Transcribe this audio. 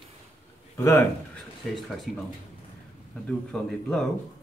Bruin, zei straks iemand. Dan doe ik van dit blauw.